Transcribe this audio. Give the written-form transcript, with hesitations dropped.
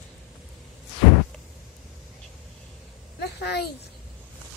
ไม่ให้